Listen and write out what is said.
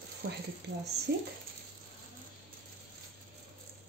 في واحد البلاستيك.